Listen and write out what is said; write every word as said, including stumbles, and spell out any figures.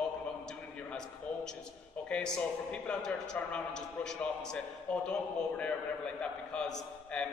Talking about and doing here as coaches. Okay, so for people out there to turn around and just brush it off and say, oh, don't go over there, whatever like that, because um,